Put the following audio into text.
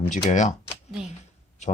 움직여요. 네.